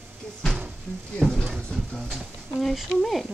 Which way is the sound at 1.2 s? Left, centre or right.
Centre.